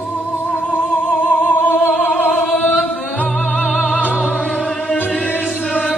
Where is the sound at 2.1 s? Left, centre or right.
Centre.